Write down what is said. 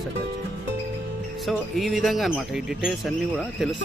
Attach. So ఈ విధంగా అనమాట ఈ డీటెయిల్స్ అన్నీ కూడా తెలుస్తాయి.